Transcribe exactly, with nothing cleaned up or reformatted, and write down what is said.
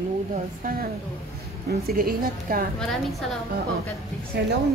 Noodles, ha? Mm, sige, ingat ka. Maraming salamat po. Oo. God bless. Hello.